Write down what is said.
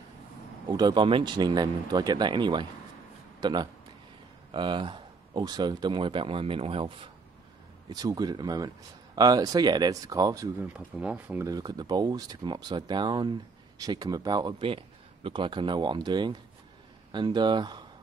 Although by mentioning them, do I get that anyway? Don't know. Also, don't worry about my mental health. It's all good at the moment. So yeah, there's the carbs. We're going to pop them off. I'm going to look at the bowls, tip them upside down, shake them about a bit, look like I know what I'm doing. And